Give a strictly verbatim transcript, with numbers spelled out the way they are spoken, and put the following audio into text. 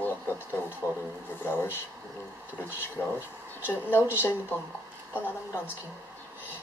Akurat te utwory wybrałeś, które dziś grałeś? Czy nauczyciel mi pomógł, pan Adam Grącki.